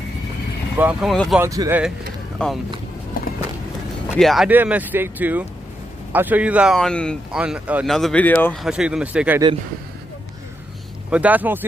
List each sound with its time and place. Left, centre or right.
0.7 s speech: centre
1.4 s speech: centre
4.2 s speech: centre
8.6 s speech: centre
11.1 s speech: centre